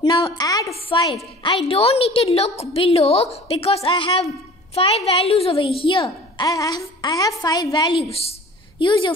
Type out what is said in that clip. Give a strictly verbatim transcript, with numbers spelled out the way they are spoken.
Now add five. I don't need to look below because I have five values over here. I have, I have five values. Use your